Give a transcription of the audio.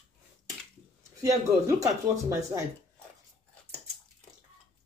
Fear God. Look at what's my side.